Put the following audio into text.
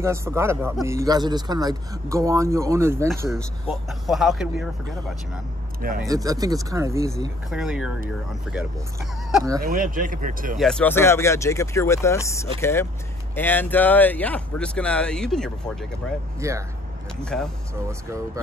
You guys forgot about me. You guys are just kind of like, go on your own adventures. Well, how could we ever forget about you, man? Yeah. I mean, I think it's kind of easy. Clearly, you're unforgettable. Yeah. And we have Jacob here too. Yeah, so we also got Jacob here with us, okay? And yeah, we're just gonna, you've been here before, Jacob, right? Yeah. Okay. So let's go back.